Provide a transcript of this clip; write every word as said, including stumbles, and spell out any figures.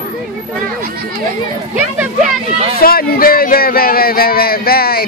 Get some candy. Fun, very, very, very, very, very, very, very.